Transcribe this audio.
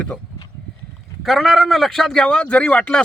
करणाऱ्यांना लक्षात घ्यावं, जरी वाटलं.